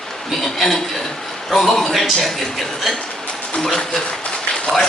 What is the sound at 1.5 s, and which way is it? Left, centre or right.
Speech, centre.